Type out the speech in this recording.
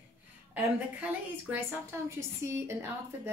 The color is gray. Sometimes you see an outfit that